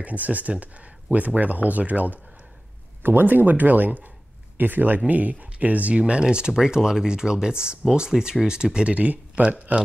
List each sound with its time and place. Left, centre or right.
0.0 s speech: right
3.0 s speech: right
6.2 s speech: centre
8.9 s speech: right